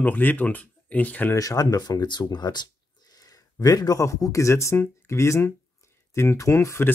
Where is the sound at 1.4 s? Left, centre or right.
Left.